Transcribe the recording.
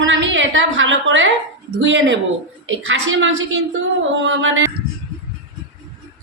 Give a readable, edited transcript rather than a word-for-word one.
আমি এটা ভালো করে ধুয়ে নেব। এই খাসির মাংস কিন্তু মানে।